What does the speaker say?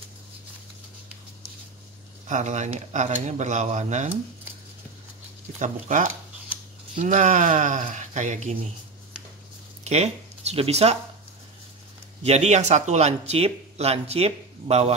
Arahnya berlawanan. Kita buka. Nah, kayak gini. Oke, sudah bisa. Jadi yang satu lancip, lancip, bawah.